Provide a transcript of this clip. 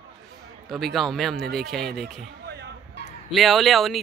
तो अभी गांव में हमने देखे, ये देखे, ले आओ ले आओ।